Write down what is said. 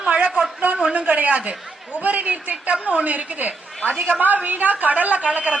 மழை கொட்டணும்னு ஒண்ணும் கிடையாது. உபரி நீர் திட்டம்னு ஒண்ணு இருக்குது. அதிகமா வீணா கடல்ல கலக்கிற.